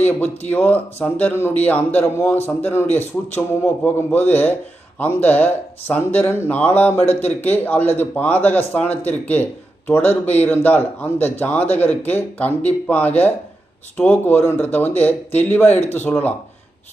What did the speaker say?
புத்தியோ சந்திரனுடைய அந்தரமோ சந்திரனுடைய சூட்சமமோ போகும்போது அந்த சந்திரன் 4ஆம் இடத்திற்கு அல்லது பாதக ஸ்தானத்திற்கு தொடர்பு இருந்தால் அந்த ஜாதகருக்கு கண்டிப்பாக ஸ்ட்ரோக் வருன்றதை வந்து தெளிவாக எடுத்து சொல்லலாம்.